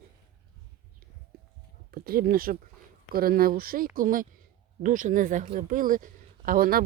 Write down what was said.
Потрібно, щоб кореневу шийку ми дуже не заглибили, а вона.